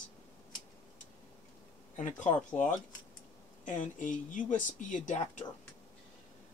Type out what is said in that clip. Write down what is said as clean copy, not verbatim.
And a car plug and a USB adapter.